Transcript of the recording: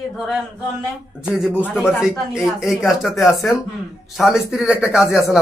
ধরেন জন্যে। জি জি, বুঝতে পারছি। এই কাজটাতে আছেন, স্বামী স্ত্রীর একটা কাজে আছেন।